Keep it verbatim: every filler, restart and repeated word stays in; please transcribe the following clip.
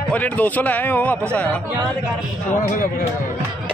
और जेह्ड़े दो सौ लै आए ओह् वापस आया।